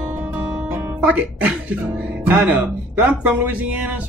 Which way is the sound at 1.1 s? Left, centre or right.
Centre.